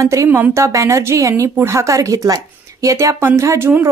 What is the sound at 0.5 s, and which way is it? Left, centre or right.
A woman's voice, right.